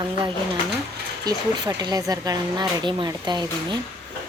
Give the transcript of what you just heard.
ಹಾಗಾಗಿ ನಾನು liquid ಫರ್ಟಿಲೈಸರ್ಗಳನ್ನು ready ಮಾಡ್ತಾಯಿದ್ದೀನಿ.